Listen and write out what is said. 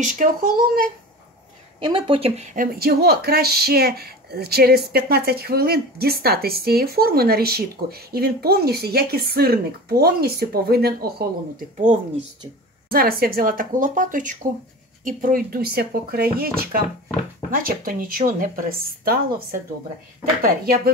Трішки охолоне, і ми потім його краще через 15 хвилин дістати з цієї форми на решітку, і він повністю, як і сирник, повністю повинен охолонути. Повністю. Зараз я взяла таку лопаточку і пройдуся по краєчкам, начебто нічого не пристало, все добре. Тепер я беру.